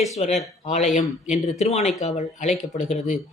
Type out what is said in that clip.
ஆலயம் என்று திருவானைக்காவல் அழைக்கப்படுகிறது.